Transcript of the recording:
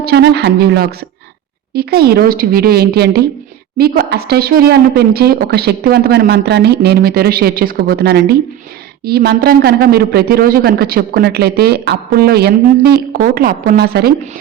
Channel Hanvi vlogs. ఇక ఈరోజు video ఏంటి అంటే, మీకు అష్టైశ్వర్యాలను పెంచే ఒక శక్తివంతమైన మంత్రాన్ని నేను మీతో షేర్ చేసుకోబోతున్నానండి. ఈ మంత్రాన్ని కనుక మీరు ప్రతిరోజు కనుక చెప్పుకున్నట్లయితే అప్పుల్లో ఎన్ని కోట్ల అప్పున్నా సరే